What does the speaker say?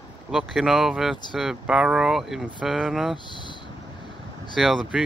Looking over to Barrow in Furness. See all the